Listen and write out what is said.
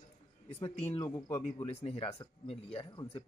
इसमें 3 लोगों को अभी पुलिस ने हिरासत में लिया है, उनसे।